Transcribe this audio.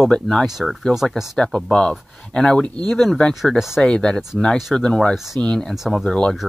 Bit nicer. It feels like a step above. And I would even venture to say that it's nicer than what I've seen in some of their luxury.